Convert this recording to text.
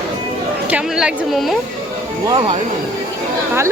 কেমন লাগছে মোমো? ভালো। ভালো।